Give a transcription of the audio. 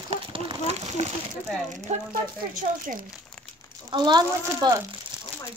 Cookbook for children. Along with the book. Oh my.